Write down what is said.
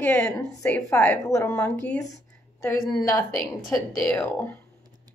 Again, say five little monkeys. There's nothing to do.